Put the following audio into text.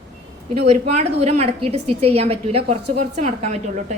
പിന്നെ ഒരുപാട് ദൂരം മടക്കിയിട്ട് സ്റ്റിച്ച് ചെയ്യാൻ പറ്റില്ല, കുറച്ച് കുറച്ച് മടക്കാൻ പറ്റുള്ളൂ കേട്ടോ.